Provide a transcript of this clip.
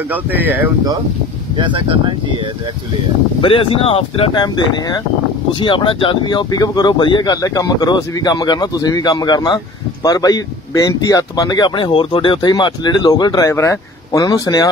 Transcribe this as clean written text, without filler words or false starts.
गलती है उनको, ऐसा करना ही चाहिए एक्चुअली है। ਵੀਰੇ, ਅਸੀਂ ਨਾ ਹਫਤੇ ਦਾ ਟਾਈਮ ਦੇ ਰਹੇ ਹਾਂ। ਤੁਸੀਂ ਆਪਣਾ ਜਦ ਵੀ ਆਓ, ਪਿਕਅਪ ਕਰੋ, ਵਧੀਆ ਗੱਲ ਹੈ, ਕੰਮ ਕਰੋ, ਅਸੀਂ ਵੀ ਕੰਮ ਕਰਨਾ, ਤੁਸੀਂ ਵੀ ਕੰਮ ਕਰਨਾ। ਪਰ ਬਾਈ ਬੇਨਤੀ ਹੱਥ ਬੰਨ ਕੇ, ਆਪਣੇ ਹੋਰ ਤੁਹਾਡੇ ਉੱਥੇ ਹਿਮਾਚਲ ਜਿਹੜੇ ਲੋਕਲ ਡਰਾਈਵਰ ਹੈ, ਉਹਨਾਂ ਨੂੰ ਸੁਨੇਹਾ।